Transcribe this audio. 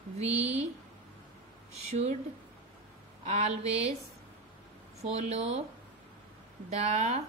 We should always follow the